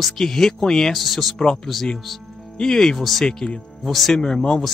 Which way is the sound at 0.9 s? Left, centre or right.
Centre.